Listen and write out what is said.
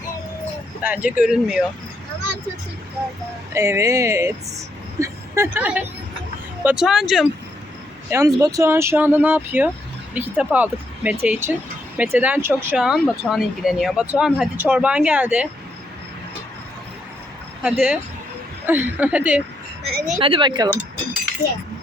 Bence görünmüyor. Ama Atatürk orada. Evet. Batuhan'cığım. Yalnız Batuhan şu anda ne yapıyor? Bir kitap aldık Mete için. Mete'den çok şu an Batuhan ilgileniyor. Batuhan, hadi çorban geldi. Hadi. Hadi. Hadi bakalım.